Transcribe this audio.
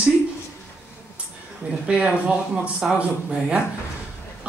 Bie de Paerdevalk maak trouwens ouch mei, hè.